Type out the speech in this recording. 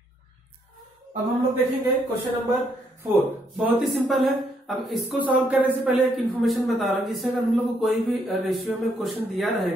अब हम लोग देखेंगे क्वेश्चन नंबर 4, बहुत ही सिंपल है। अब इसको सॉल्व करने से पहले एक इन्फॉर्मेशन बता रहा हूँ, जिससे अगर हम लोग को कोई भी रेशियो में क्वेश्चन दिया रहेगा।